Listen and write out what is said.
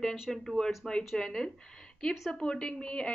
Attention towards my channel. Keep supporting me.